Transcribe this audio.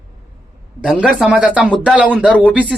धनगर समाजाचा मुद्दा लावून दर ओबीसी.